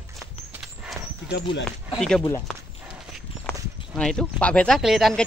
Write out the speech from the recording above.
3 bulan. 3 bulan. Nah itu Pak Beta kelihatan.